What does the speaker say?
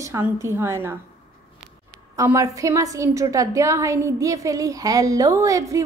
শান্তি হয় না। আমার ফেমাস ইন্ট্রোটা দেওয়া হয়নি, দিয়ে ফেলি। Hello every.